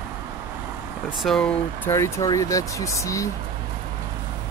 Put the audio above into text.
So territory that you see.